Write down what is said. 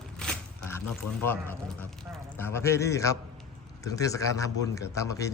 อาบน้ำฝนพร้อมครับพี่น้องครับ ตามประเพณีครับ ถึงเทศกาลทำบุญกับตามประเพ